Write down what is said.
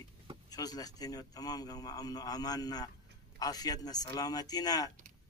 چھوس لا ہرتین یود تمام گنگمہ امن و امان نہ عافیت نہ سلامتی نہ۔